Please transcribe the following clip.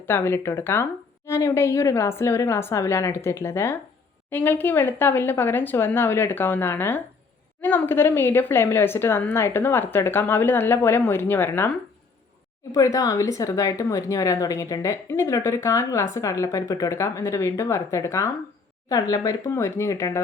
അവിലിട്ട് കൊടുക്കാം. ഞാനിവിടെ ഈ ഒരു ഗ്ലാസ്സിൽ ഒരു ഗ്ലാസ് അവിലാണ് എടുത്തിട്ടുള്ളത്. നിങ്ങൾക്ക് ഈ വെളുത്ത അവിലിന് പകരം ചുവന്ന അവിലും എടുക്കാവുന്നതാണ്. ഇനി നമുക്കിതൊരു മീഡിയം ഫ്ലെയിമിൽ വെച്ചിട്ട് നന്നായിട്ടൊന്ന് വറുത്തെടുക്കാം. അവിൽ നല്ലപോലെ മൊരിഞ്ഞ് വരണം. ഇപ്പോഴത്തെ അവിൽ ചെറുതായിട്ട് മൊരിഞ്ഞ് വരാൻ തുടങ്ങിയിട്ടുണ്ട്. ഇനി ഇതിലോട്ടൊരു 1/4 ഗ്ലാസ് കടലപ്പരിപ്പ് ഇട്ട് കൊടുക്കാം. എന്നിട്ട് വീണ്ടും വറുത്തെടുക്കാം. കടലപ്പരിപ്പ് മൊരിഞ്ഞ് കിട്ടേണ്ടതാണ്.